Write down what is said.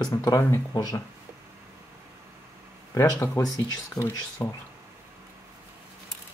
Из натуральной кожи. Пряжка классическая у часов.